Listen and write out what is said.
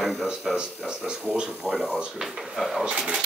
Dass das große Freude ausgelöst.